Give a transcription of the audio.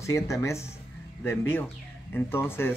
7 meses de envío. Entonces.